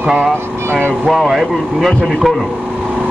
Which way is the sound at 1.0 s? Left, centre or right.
Centre.